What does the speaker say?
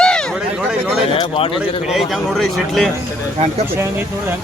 ನೋಡಿ ನೋಡಿ ನೋಡಿ, ನೋಡ್ರಿ ಶೆಟ್ಲಿ.